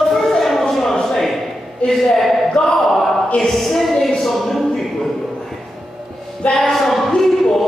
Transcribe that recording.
The first thing I want you to understand is that God is sending some new people in your life. There are some people